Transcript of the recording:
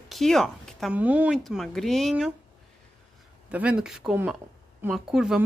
Aqui, ó, que tá muito magrinho. Tá vendo que ficou uma curva